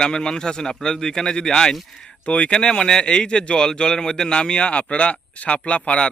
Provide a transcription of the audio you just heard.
গ্রামের মানুষ আছেন, আপনারা যদি এখানে যদি আইন, তো এখানে মানে এই যে জলের মধ্যে নামিয়া আপনারা শাপলা পাড়ার।